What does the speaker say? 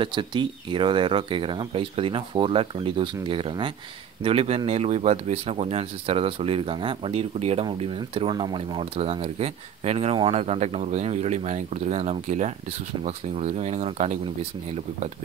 4,20,000 ரூபா கேட்குறாங்க. ப்ரைஸ் பார்த்தீங்கன்னா 4,20,000 கேட்குறாங்க. இந்த விலை பார்த்தீங்கன்னா நேரில் போய் பார்த்து பேசினா கொஞ்சம் அனுசரிச்சு தரதா சொல்லியிருக்காங்க. வண்டி இருக்கக்கூடிய இடம் அப்படின்னு திருவண்ணாமலை மாவட்டத்தில் தாங்க இருக்குது. வேணுங்கிற owner contact number பார்த்தீங்கன்னா வீடியோலேயே மேலே கொடுத்துருக்கேன். அது இல்லாமல் கீழே டிஸ்கிரிப்ஷன் பாக்ஸ்லையும் கொடுத்துருக்கேன். வேணுங்கிற கான்டாக்ட் பண்ணி பேசி நேரில் போய் பார்த்து.